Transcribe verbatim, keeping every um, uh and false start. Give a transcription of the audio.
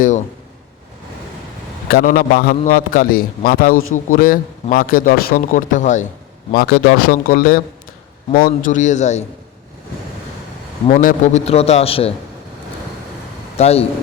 কেননা বাহান্ন হাত কালী, মাথা উঁচু করে মাকে দর্শন করতে হয়। মাকে দর্শন করলে মন জুড়িয়ে যায়, মনে পবিত্রতা আসে। তাই।